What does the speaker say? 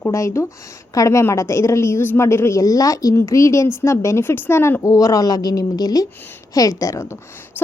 ಕೂಡ ಇದು ಕಡಿಮೆ ಮಾಡುತ್ತೆ. ಇದರಲ್ಲಿ ಯೂಸ್ ಮಾಡಿರೋ ಎಲ್ಲ ಇಂಗ್ರೀಡಿಯೆಂಟ್ಸ್ನ ಬೆನಿಫಿಟ್ಸ್ನ ನಾನು ಓವರಾಲ್ ಆಗಿ ನಿಮಗೆ ಇಲ್ಲಿ ಹೇಳ್ತಾ ಇರೋದು. ಸೊ.